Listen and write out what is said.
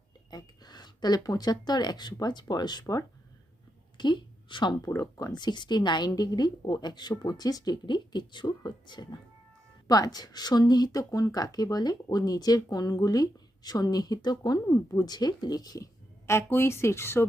1। তাহলে 75 105 পরস্পর কি সম্পূরক কোণ, 69 ডিগ্রি ও 125 ডিগ্রি কিচ্ছু হচ্ছে না। 5, সন্নিহিত কোণ কাকে বলে ও নিচের কোণগুলি সন্নিহিত কোণ বুঝে লিখি। একই শীর্ষ।